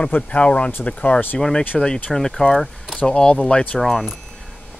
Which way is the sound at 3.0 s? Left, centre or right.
Centre.